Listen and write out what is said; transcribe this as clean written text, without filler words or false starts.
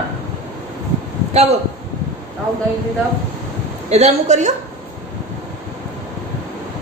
कब? आओ गई थी तब। इधर मुंह करियो।